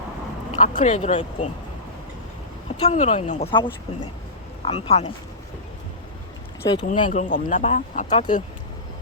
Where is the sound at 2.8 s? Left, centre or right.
Left.